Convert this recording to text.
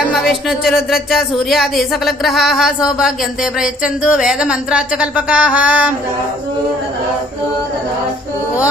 బ్రహ్మ విష్ణుచ్చ రుద్రచ్చ సూర్యాది సకల గ్రహాః సౌభాగ్యంతే ప్రయచ్చంతు వేద మంత్రాచ్చ కల్పకాః.